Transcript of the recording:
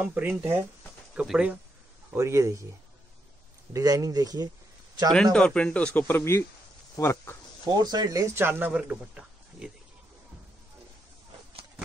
Print है कपड़े, और ये देखिए डिजाइनिंग देखिए, प्रिंट और प्रिंट उसके ऊपर भी work, four side lace, Chandna work दुपट्टा। ये देखिए।